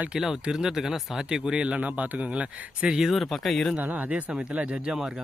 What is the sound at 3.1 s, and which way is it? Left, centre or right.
Speech, centre.